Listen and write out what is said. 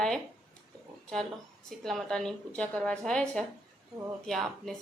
તો ચાલો, શીતલા માતાની પૂજા કરવા જાય છે, તો ત્યાં આપને.